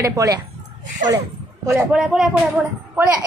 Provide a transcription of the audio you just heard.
ପଳେଆ ପଳେଆ ପଳେଆ ପଳେଆ ପଳେଆ ପଳେଆ ପଳେଆ ପଳେଆ।